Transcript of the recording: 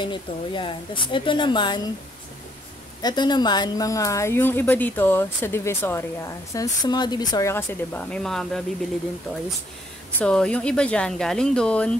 Ito, yan. Tapos, ito naman, mga, yung iba dito sa Divisoria. Sa mga Divisoria kasi, 'di ba, may mga mabibili din toys. So, yung iba dyan, galing doon.